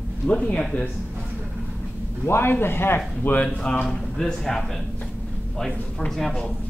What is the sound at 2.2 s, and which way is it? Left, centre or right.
A man's voice, left.